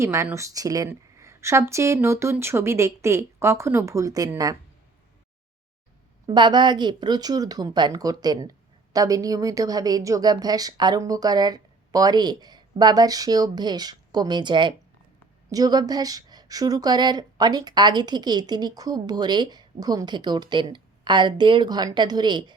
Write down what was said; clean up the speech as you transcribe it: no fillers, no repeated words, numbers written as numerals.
মানুষ ছিলেন। সবচেয়ে নতুন ছবি দেখতে কখনো ভুলতেন না। বাবা আগে প্রচুর ধূমপান করতেন, তবে নিয়মিতভাবে যোগাভ্যাস আরম্ভ করার পরে বাবার সে অভ্যেস কমে যায়। যোগাভ্যাস শুরু করার অনেক আগে থেকেই তিনি খুব ভোরে ঘুম থেকে উঠতেন আর 1.5 ঘন্টা ধরে।